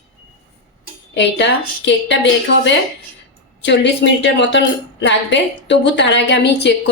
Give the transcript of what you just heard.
এইটা কেকটা বেক হবে 40 মিনিটের মতন লাগবে, তবু তার আগে আমি চেক।